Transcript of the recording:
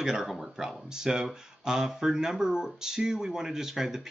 Look at our homework problem. So for number 2, we want to describe the